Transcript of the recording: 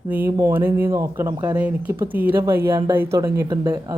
നീ മോനെ നീ നോക്കണം, കാരണം എനിക്കിപ്പോൾ തീരെ വയ്യാണ്ടായി തുടങ്ങിയിട്ടുണ്ട്.